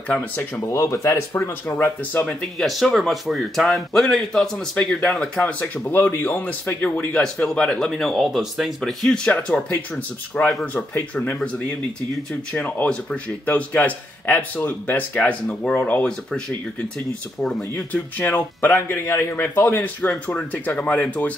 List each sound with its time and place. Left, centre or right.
0.1 s a man's voice: left
0.7 s speech: left
2.2 s a man's voice: centre
17.4 s speech: centre
17.7 s a man's voice: centre